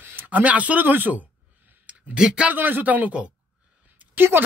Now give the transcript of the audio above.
আমি আচৰিত হৈছোঁ, ধিক্কাৰ জনাইছোঁ তেওঁলোকক। কি কথা?